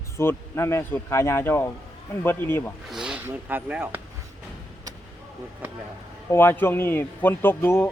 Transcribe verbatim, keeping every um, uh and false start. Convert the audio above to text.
สูตรนั่นแม่สูตรขายยาเจ้ามันเบิดอีหลีบ่ เหมือนเหมือนคักแล้ว เหมือนคักแล้ว เพราะว่าช่วงนี้ฝนตกดู